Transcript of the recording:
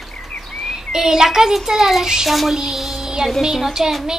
E la casetta la lasciamo lì, almeno, cioè.